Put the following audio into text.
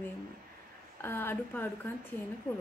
අඩුපාඩුකම් තියෙන්න පුළුවන්.